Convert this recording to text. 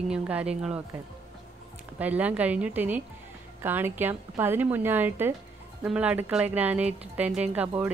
കാര്യങ്ങളുമൊക്കെ. അപ്പോൾ എല്ലാം കഴിഞ്ഞിട്ടിനി കാണിക്കാം. അപ്പോൾ അതിന് മുന്നായിട്ട് നമ്മൾ അടുക്കള ഗ്രാനൈറ്റ് ഇട്ടതിന്റെയും കബോർഡ്.